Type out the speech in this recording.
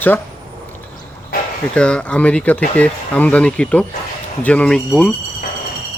এটা আমেরিকা থেকে আমদানিকৃত জেনোমিক বুল।